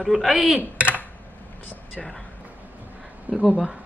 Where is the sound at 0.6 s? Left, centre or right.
Right.